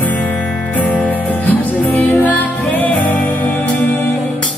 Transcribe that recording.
'Cause here I came.